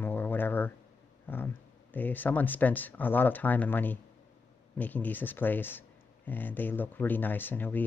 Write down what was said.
Or whatever. Someone spent a lot of time and money making these displays, and they look really nice, and it'll be